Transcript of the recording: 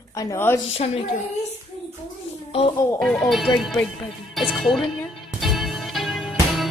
I know, I was just trying to make you. It is pretty cold in here. Oh, break, break, break. It's cold in here?